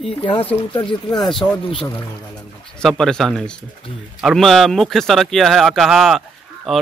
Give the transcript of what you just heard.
यहाँ से उत्तर जितना है 100-200 घर होगा लगभग। सब परेशान है इससे। और मुख्य सड़क यह है अकहा और।